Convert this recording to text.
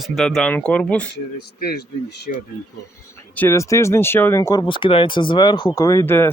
Дадан корпус. Через тиждень ще один корпус. Через тиждень ще один корпус кидається зверху, коли йде.